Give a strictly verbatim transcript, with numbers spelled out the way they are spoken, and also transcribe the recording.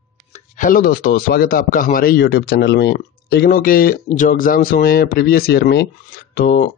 Hello दोस्तों, स्वागत है आपका हमारे यूट्यूब चैनल में। इग्नू के जो एग्ज़ाम्स हुए हैं प्रीवियस ईयर में, तो।